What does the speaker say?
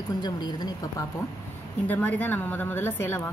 குஞ்ச முடியுதுன்னு இப்போ பார்ப்போம். இந்த மாதிரி தான் நம்ம முதல்ல சேலை.